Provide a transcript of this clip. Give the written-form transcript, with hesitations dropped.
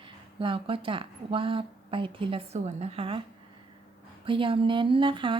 เราก็จะวาดไปทีละส่วนนะคะ พยายามเน้นนะคะ